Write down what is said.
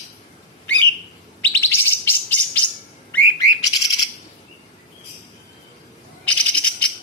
(no speech)